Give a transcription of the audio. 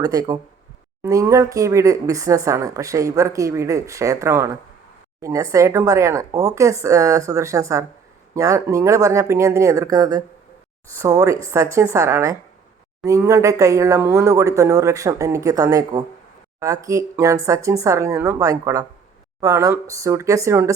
കൊടുത്തേക്കൂ. നിങ്ങൾക്ക് ഈ വീട് ബിസിനസ്സാണ്, പക്ഷേ ഇവർക്ക് ഈ വീട് ക്ഷേത്രമാണ്. പിന്നെ സേട്ടും പറയാണ്, ഓക്കെ സുദർശൻ സാർ, നിങ്ങൾ പറഞ്ഞാൽ പിന്നെ എന്തിനാ എതിർക്കുന്നത്? സോറി, സച്ചിൻ സാറാണേ. നിങ്ങളുടെ കയ്യിലുള്ള 3 കോടി 90 ലക്ഷം എനിക്ക് തന്നേക്കൂ. ബാക്കി ഞാൻ സച്ചിൻ സാറിൽ നിന്നും വാങ്ങിക്കോളാം. പണം സ്യൂട്ട് കേസിലുണ്ട്.